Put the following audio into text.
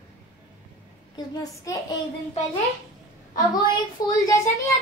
Christmas के एक दिन पहले अब वो एक फूल जैसा नहीं।